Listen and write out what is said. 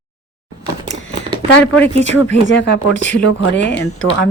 তারপরে কিছু ভেজা কাপড় ছিল ঘরে, তো আমি।